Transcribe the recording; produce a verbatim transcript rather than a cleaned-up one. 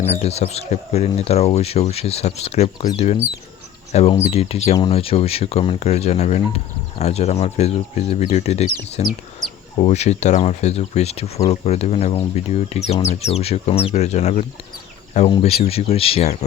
চ্যানেলটি সাবস্ক্রাইব করেননি তারা অবশ্যই অবশ্যই সাবস্ক্রাইব করে দিবেন এবং ভিডিওটি কেমন হয়েছে অবশ্যই কমেন্ট করে জানাবেন। আর যারা আমার ফেসবুক পেজে ভিডিওটি দেখতেছেন অবশ্যই তারা আমার ফেসবুক পেজটি ফলো করে দেবেন এবং ভিডিওটি কেমন হয়েছে অবশ্যই কমেন্ট করে জানাবেন এবং বেশি বেশি করে শেয়ার করবেন।